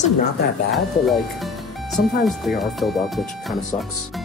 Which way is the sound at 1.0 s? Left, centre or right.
Centre.